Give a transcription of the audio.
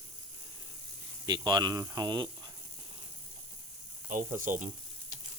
แต่ก่อนเขา เอาผสม